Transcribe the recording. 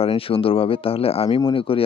পারেন সুন্দরভাবে, তাহলে আমি মনে করি।